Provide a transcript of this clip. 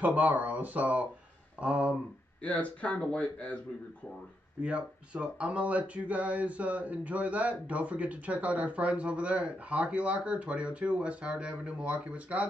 Tomorrow. So, Yeah, it's kind of late as we record. Yep. So I'm going to let you guys enjoy that. Don't forget to check out our friends over there at Hockey Locker, 2002 West Howard Avenue, Milwaukee, Wisconsin.